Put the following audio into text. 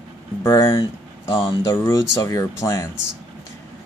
burn the roots of your plants.